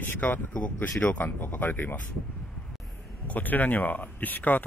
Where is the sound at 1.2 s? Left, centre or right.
Left.